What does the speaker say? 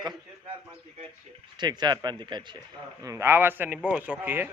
ઠીક, 4-5 દી કાઢશે. ઠીક, 4-5 દી કાઢશે. આ વાસણની બહુ ચોખ્ખી છે.